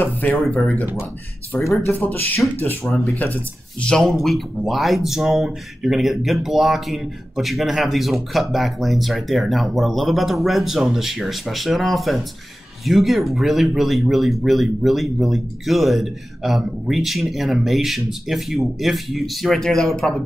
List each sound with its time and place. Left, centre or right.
0.0 s speech: left
0.4 s speech: centre
1.9 s speech: left
4.0 s speech: centre